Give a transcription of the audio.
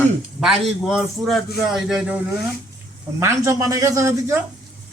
বাড়ি ঘর পুরা টুরা এটা এটা হইলো না, মান সম্মান গেছে না দিকে।